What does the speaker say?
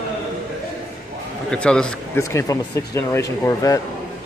I could tell this came from a 6th generation Corvette.